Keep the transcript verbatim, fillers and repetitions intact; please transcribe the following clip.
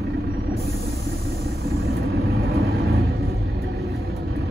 (no speech)